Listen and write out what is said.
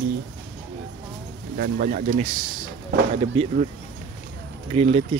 Dan banyak jenis. Ada beetroot, green lettuce.